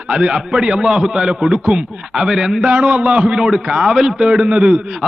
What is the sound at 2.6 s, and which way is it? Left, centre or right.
A man's voice, centre.